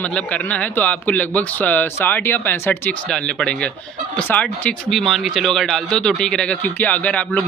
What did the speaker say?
मतलब करना है तो आपको लगभग 60 या 65 चिक्स डालने पड़ेंगे। 60 चिक्स भी मान के चलो अगर डालते हो तो ठीक रहेगा, क्योंकि अगर आप लोग